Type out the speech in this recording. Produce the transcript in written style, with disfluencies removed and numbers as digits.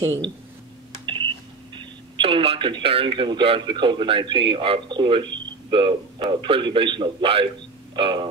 Some of my concerns in regards to COVID-19 are, of course, the preservation of life.